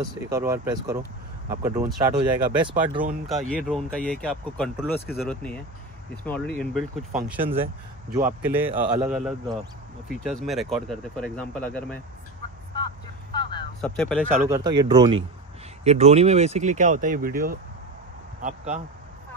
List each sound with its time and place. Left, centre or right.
0.3 s speech: centre
2.1 s speech: centre
3.3 s speech: centre
12.7 s vehicle: centre
13.7 s speech: centre
14.5 s speech: centre